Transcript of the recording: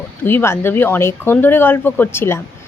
দুই বান্ধবী অনেকক্ষণ ধরে গল্প করছিলাম।